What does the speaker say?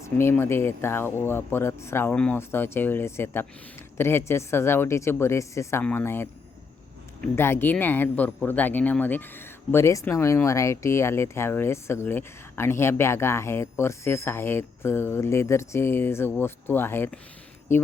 मेमध्ये येतात व परत श्रावण महोत्सवाच्या वेळेस येतात. तर ह्याचे सजावटीचे बरेचसे सामान आहेत, दागिने आहेत भरपूर. दागिन्यामध्ये बरेच नवीन व्हरायटी आलेत ह्यावेळेस सगळे. आणि ह्या बॅगा आहेत, पर्सेस आहेत, लेदरचे वस्तू आहेत.